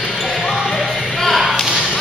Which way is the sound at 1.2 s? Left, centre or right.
Centre.